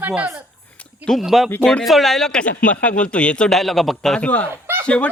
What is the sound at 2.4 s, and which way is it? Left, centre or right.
A man's voice, left.